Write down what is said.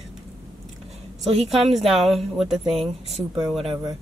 So he comes down with the thing, super, whatever.